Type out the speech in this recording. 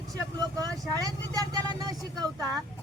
शिक्षक लोक शाळेत विद्यार्थ्याला न शिकवता.